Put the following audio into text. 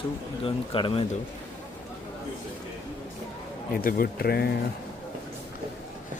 ಇದೊಂದು ಕಡಿಮೆದು. ಇದು ಬಿಟ್ಟರೆ.